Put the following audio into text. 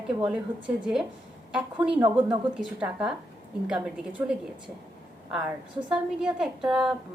বলে হচ্ছে যে এখনই নগদ নগদ কিছু টাকা ইনকামের দিকে চলে গিয়েছে। আর সোশ্যাল মিডিয়াতে একটা